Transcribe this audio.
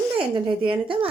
Da endin hediyeni değil mi?